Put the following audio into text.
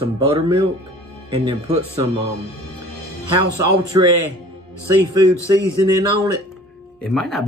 Some buttermilk and then put some House Autry seafood seasoning on it. It might not be.